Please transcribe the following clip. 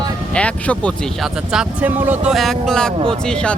125। আচ্ছা, চাচ্ছে মূলত 1,25,000।